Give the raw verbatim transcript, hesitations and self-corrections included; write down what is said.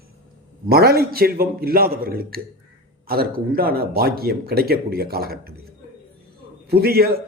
மழலை செல்வம் இல்லாதவர்களுக்கு அதற்கு உண்டான பாக்கியம் கிடைக்கக்கூடிய காலகட்டம் இது. புதிய.